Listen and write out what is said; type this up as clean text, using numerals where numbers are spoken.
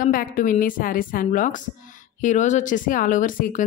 Welcome back to Vinny Sarees and Vlogs. ఈరోజు వచ్చేసి all over sequence.